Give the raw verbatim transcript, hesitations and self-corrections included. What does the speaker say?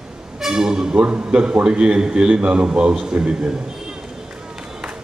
ಇದು ಒಂದು ದೊಡ್ಡ ಕೊಡುಗೆ ಅಂತೇಳಿ ನಾನು ಭಾವಿಸ್ಕೊಂಡಿದ್ದೇನೆ.